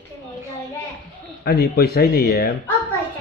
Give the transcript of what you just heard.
Ani pawisa i nei em?